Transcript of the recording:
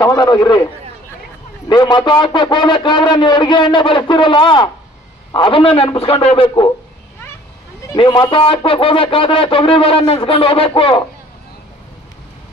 ಸಮಾಧಾನವಾಗಿರ್ರಿ. ನೀವು ಮತ ಹಾಕ್ಬೇಕು ಹೋಗ್ಬೇಕಾದ್ರೆ ನೀವು ಅಡುಗೆ ಎಣ್ಣೆ ಬಳಸ್ತಿರಲ್ಲ, ಅದನ್ನ ನೆನಪಿಸ್ಕೊಂಡು ಹೋಗ್ಬೇಕು. ನೀವು ಮತ ಹಾಕ್ಬೇಕು ಹೋಗ್ಬೇಕಾದ್ರೆ ತೊಗರಿ ಬೇಳೆ ನೆನ್ಸ್ಕೊಂಡು ಹೋಗ್ಬೇಕು.